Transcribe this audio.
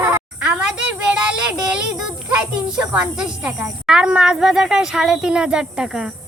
আমাদের বেড়ালে ডেলি দুধ খায় 350 টাকা। আর মাছ ভাজা খায় 3500 টাকা।